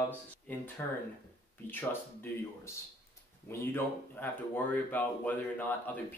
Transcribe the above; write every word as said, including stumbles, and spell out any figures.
In turn, be trusted to do yours. When you don't have to worry about whether or not other